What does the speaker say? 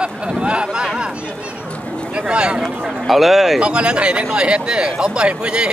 มา มา เด็กน้อย เอาเลย เขากำลังให้เด็กน้อยเฮ็ดเด้ เขาบ่ให้ผู้ใหญ่